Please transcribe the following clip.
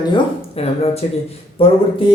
জানিও। আমরা হচ্ছে কি পরবর্তী।